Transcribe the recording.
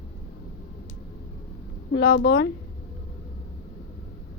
লবণ।